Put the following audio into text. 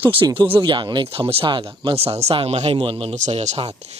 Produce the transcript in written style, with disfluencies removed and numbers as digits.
ทุกสิ่งทุกอย่างในธรรมชาติอ่ะมันสรรสร้างมาให้มวลมนุษยชาติ